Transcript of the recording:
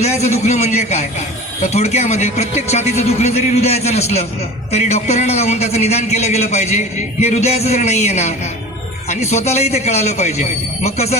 हृदयाचं दुखणं म्हणजे काय? तर थोडक्यामध्ये प्रत्येक छातीचं दुखणं जरी हृदयाचं नसलं तरी डॉक्टरांना जाऊन त्याचं निदान केलं गेलं पाहिजे. हे हृदयाचं जर नाही आहे ना, आणि स्वतःलाही ते कळालं पाहिजे. मग कसं?